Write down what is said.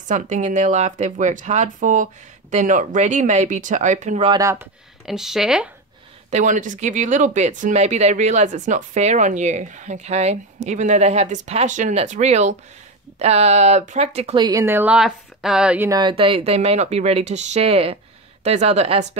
Something in their life they've worked hard for. They're not ready maybe to open right up and share. They want to just give you little bits, and maybe they realize it's not fair on you, okay? Even though they have this passion and that's real, practically in their life, you know, they may not be ready to share those other aspects.